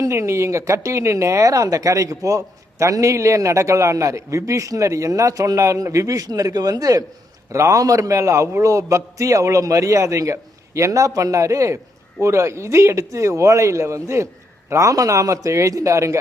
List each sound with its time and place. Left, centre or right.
0.0 s speech: right